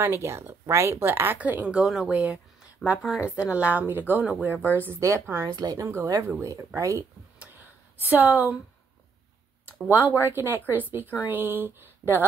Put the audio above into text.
Together, right? But I couldn't go nowhere. My parents didn't allow me to go nowhere versus their parents let them go everywhere, right? So one working at Krispy Kreme, the